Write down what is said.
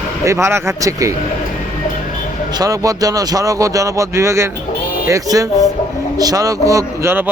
এই ভাড়া খাচ্ছে কে? সড়ক ও জনপথ বিভাগের এক্সচেঞ্জ, সড়ক ও জনপথ।